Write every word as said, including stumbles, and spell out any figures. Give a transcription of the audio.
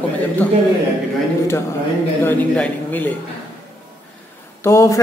কমে যাবে তো? দুইটা মিলে আর কি, ডাইনিং ডাইনিং ডাইনিং মিলে। তো।